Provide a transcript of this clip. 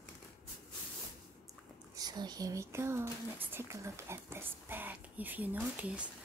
So here we go. Let's take a look at this bag. If you notice,